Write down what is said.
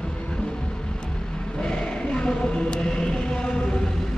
Nhau để cho nhau.